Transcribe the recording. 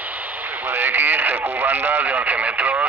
QDX, CQ banda de 11 metros.